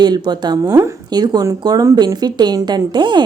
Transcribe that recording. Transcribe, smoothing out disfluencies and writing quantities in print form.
వెళ్ళిపోతాము. ఇది కొనుక్కోవడం బెనిఫిట్ ఏంటంటే.